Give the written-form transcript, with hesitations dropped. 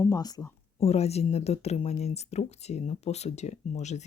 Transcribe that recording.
Масла. У разі недотримання інструкції на посуді може.